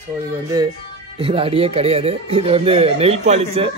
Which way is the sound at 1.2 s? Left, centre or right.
Right.